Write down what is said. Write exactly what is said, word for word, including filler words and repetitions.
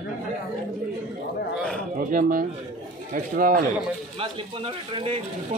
Okay అమ్మా, next రావాలి.